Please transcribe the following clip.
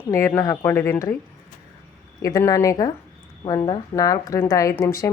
ನೀರನ್ನ ಹಾಕ್ಕೊಂಡಿದ್ದೀನಿ ರೀ. ಇದನ್ನು ನಾನೀಗ ಒಂದು 4ರಿಂದ 5 ನಿಮಿಷ.